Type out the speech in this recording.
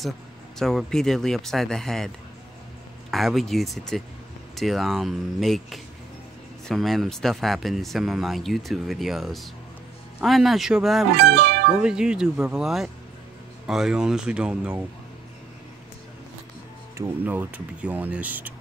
So repeatedly upside the head. I would use it to make some random stuff happen in some of my YouTube videos. I'm not sure what I would do. What would you do, Burplot? I honestly don't know. Don't know, to be honest.